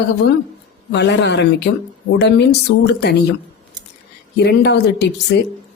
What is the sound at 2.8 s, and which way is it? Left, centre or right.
Speech, left.